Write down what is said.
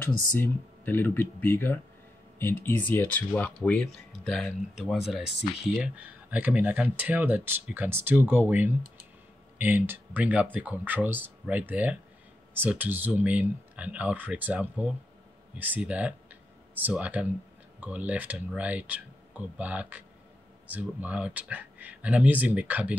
Buttons seem a little bit bigger and easier to work with than the ones that I see here. I mean, I can tell that you can still go in and bring up the controls right there. So to zoom in and out, for example, you see that? So I can go left and right, go back, zoom out. And I'm using the cabin.